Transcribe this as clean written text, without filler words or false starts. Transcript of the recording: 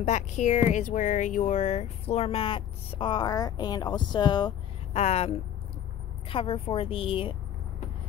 Back here is where your floor mats are, and also cover for the